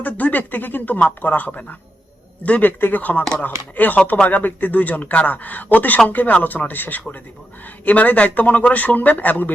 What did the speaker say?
দুই ব্যক্তিকে কিন্তু মাফ করা হবে না, দুই ব্যক্তিকে ক্ষমা করা হবে না। এই হতভাগা ব্যক্তি দুইজন কারা? অতি সংক্ষেপে আলোচনাটি শেষ করে দিব। ইমানি দায়িত্ব মনে করে শুনবেন এবং।